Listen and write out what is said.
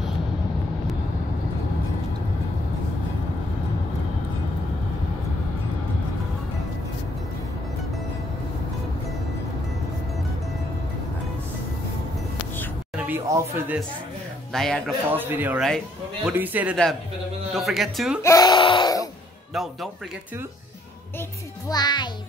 Gonna be all for this Niagara Falls video, right? What do we say to them? Don't forget to? No, don't forget to subscribe.